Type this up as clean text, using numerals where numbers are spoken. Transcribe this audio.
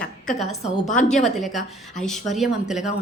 చక్కగా సౌభాగ్యవతులుగా, ఐశ్వర్యవంతులుగా.